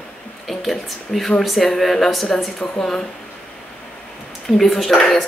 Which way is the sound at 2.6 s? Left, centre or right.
Centre.